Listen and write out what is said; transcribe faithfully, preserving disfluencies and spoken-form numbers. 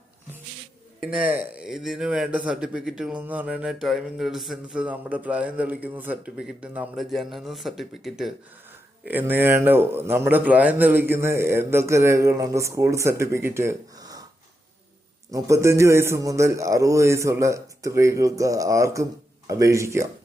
പിന്നെ ഇതിന് വേണ്ട സർട്ടിഫിക്കറ്റുകളെന്ന് പറയുന്നത് ഡ്രൈവിംഗ് ലൈസൻസ്, നമ്മുടെ പ്രായം തെളിയിക്കുന്ന സർട്ടിഫിക്കറ്റ്, നമ്മുടെ ജനന സർട്ടിഫിക്കറ്റ് എന്നിവ വേണ്ട. നമ്മുടെ പ്രായം തെളിയിക്കുന്ന എന്തൊക്കെ രേഖകളുണ്ട്? School certificate. മുപ്പത്തഞ്ച് വയസ്സ് മുതൽ അറുപത് വയസ്സുള്ള സ്ത്രീകൾക്ക് ആർക്കും അപേക്ഷിക്കാം.